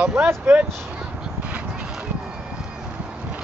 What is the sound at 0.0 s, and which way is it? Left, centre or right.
Speech, centre.